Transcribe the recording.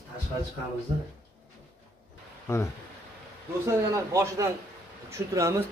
Tashqari chiqamiz. Mana. Do'stlar, yana boshidan tushuntiramiz.